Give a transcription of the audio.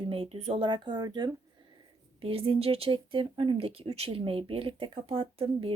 İlmeği düz olarak ördüm. Bir zincir çektim. Önümdeki 3 ilmeği birlikte kapattım. Bir